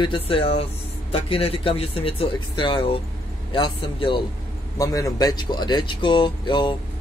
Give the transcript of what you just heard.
Dívejte se, já taky neříkám, že jsem něco extra, jo. Já jsem dělal, mám jenom Bčko a Dčko, jo.